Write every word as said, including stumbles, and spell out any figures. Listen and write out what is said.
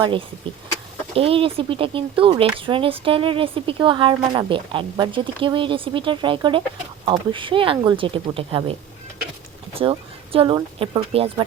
Recipe. এই রেসিপিটা কিন্তু রেস্টুরেন্ট স্টাইলের রেসিপিকেও হার মানাবে। একবার যদি কেউ এই রেসিপিটা ট্রাই করে, অবশ্যই আঙ্গুল চেটে পুটে খাবে। তো চলুন, এরপর পেঁয়াজ।